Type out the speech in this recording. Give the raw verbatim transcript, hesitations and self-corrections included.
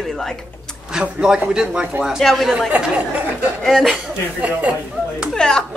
Like. Like we didn't like the last one. Yeah, we didn't like it. And Can't figure out why you played. Yeah.